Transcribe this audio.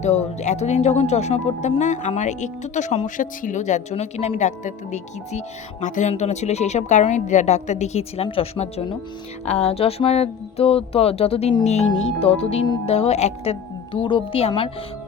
তো এতদিন যখন চশমা পরতাম না, আমার একটু তো সমস্যা ছিল, যার জন্য কিনা আমি ডাক্তারটা দেখিয়েছি, মাথা যন্ত্রণা ছিল, সেই সব কারণে ডাক্তার দেখিয়েছিলাম চশমার জন্য। চশমা তো যতদিন নেইনি ততদিন দেখো একটা দূর অবধি আমার।